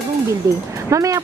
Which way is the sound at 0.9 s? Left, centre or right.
Right.